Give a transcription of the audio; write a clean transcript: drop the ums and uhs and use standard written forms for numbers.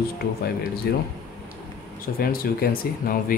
2580. So friends, you can see now we